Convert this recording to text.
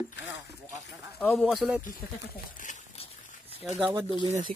Ano, bukas na. Oh, bukas ulit. Kaya gawad, uwi na si